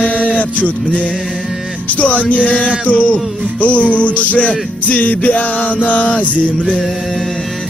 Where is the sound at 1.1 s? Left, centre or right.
Centre.